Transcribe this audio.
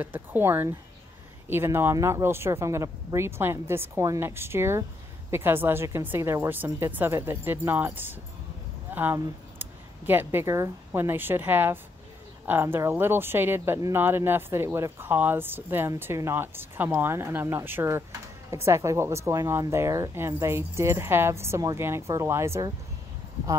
With the corn, even though I'm not real sure if I'm going to replant this corn next year, because as you can see, there were some bits of it that did not get bigger when they should have. They're a little shaded, but not enough that it would have caused them to not come on, and I'm not sure exactly what was going on there. And they did have some organic fertilizer.